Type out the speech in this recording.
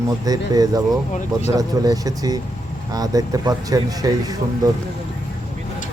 মধ্যেই পেয়ে যাব। বন্ধুরা, চলে এসেছি, দেখতে পাচ্ছেন সেই সুন্দর।